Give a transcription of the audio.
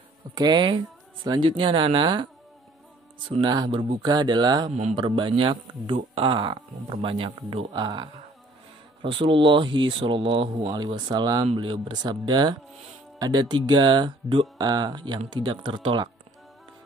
Oke, selanjutnya anak-anak, sunnah berbuka adalah memperbanyak doa, memperbanyak doa. Rasulullah Shallallahu Alaihi Wasallam beliau bersabda, ada tiga doa yang tidak tertolak.